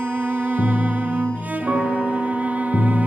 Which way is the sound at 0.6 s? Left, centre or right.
Right.